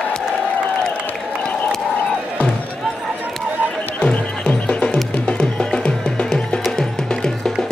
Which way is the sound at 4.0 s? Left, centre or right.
Left.